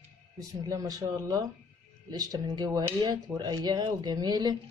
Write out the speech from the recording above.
بسم الله ما شاء الله، القشطه من جوه اهيت ورقيقه وجميلة.